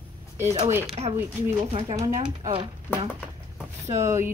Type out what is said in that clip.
Is, oh wait, did we both mark that one down? Oh, no. So you